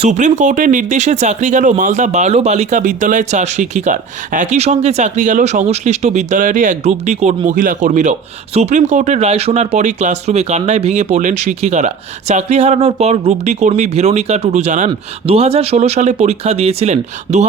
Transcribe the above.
Supreme কোর্টের নির্দেশে চাকরি গেল মালদা বার্লো বালিকা বিদ্যালয়ের চার শিক্ষিকার। একই সঙ্গে চাকরি গেল সংশ্লিষ্ট বিদ্যালয়েরই এক group D code মহিলা কর্মীরও। সুপ্রিম কোর্টের রায় শোনার পরই ক্লাসরুমে কান্নায় ভেঙে পড়লেন শিক্ষিকারা। চাকরি হারানোর পর গ্রুপ ডি কর্মী ভেরোনিকা টুডু জানান, 2016 সালে পরীক্ষা দিয়েছিলেন।